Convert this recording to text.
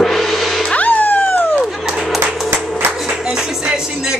Oh! And she said she next.